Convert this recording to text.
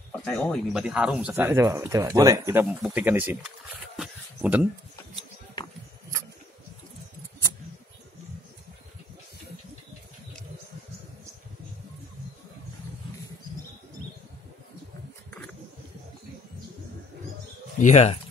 Percaya, oh ini berarti harum sekali. Coba, coba. Boleh kita buktikan di sini. Punten. Iya.